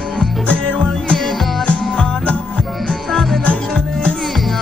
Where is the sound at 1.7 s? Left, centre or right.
Left.